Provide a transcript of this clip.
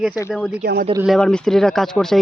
গেছে একদম। ওদিকে আমাদের লেবার মিস্ত্রিরা কাজ করছে।